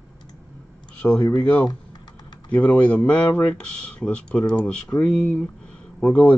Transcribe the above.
So here we go. Giving away the Mavericks. Let's put it on the screen. We're going